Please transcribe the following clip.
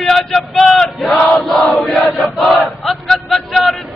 يا جبار، يا الله يا جبار، أسقط بشار.